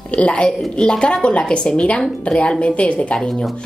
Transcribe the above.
La cara con la que se miran realmente es de cariño.